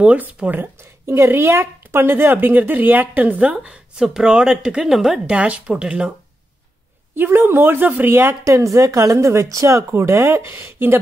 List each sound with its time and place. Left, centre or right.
0.0 s speech: right
0.6 s a woman's voice: right
2.3 s speech: right
3.6 s speech: right
4.0 s speech: centre
4.8 s speech: centre
5.3 s speech: right
7.2 s a woman's voice: right
8.5 s speech: right